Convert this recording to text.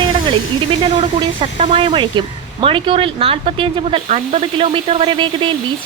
ഇടങ്ങളിൽ ഇടിമിന്നലോട് കൂടിയ ശക്തമായ മഴയ്ക്കും മണിക്കൂറിൽ 45 മുതൽ 50 കിലോമീറ്റർ വരെ വേഗതയിൽ വീശി.